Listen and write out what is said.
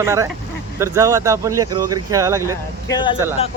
होणार आहे. तर जाऊ आता आपण, लेकर वगैरे खेळायला लागले. चला.